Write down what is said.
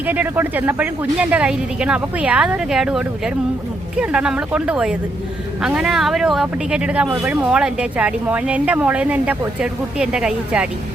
Ticket എടുക്കൊണ്ട് ചെന്നപ്പോഴും കുഞ്ഞെന്റെ കയ്യിലിരിക്കണം. അവൾക്ക് യാതൊരു കേടുപാടുമില്ല. ഒരു മുഖ്യമുണ്ടാണ് നമ്മൾ കൊണ്ടുപോയത്. അങ്ങനെ അവർ ടിക്കറ്റ് എടുക്കാൻ പോയപ്പോഴും മോളെന്റെ ചാടി, മോൻ എന്റെ മോളേന്ന് എന്റെ കുട്ടി എന്റെ കയ്യിൽ ചാടി.